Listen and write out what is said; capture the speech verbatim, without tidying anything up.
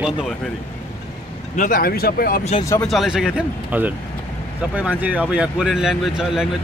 बन्द भयो फेरि। न त हामी सबै अफिसहरू सबै चलाइसकेका थियौँ। हजुर। सबै मान्छे अब यहाँ कोरियन ल्याङ्ग्वेज छ, ल्याङ्ग्वेज।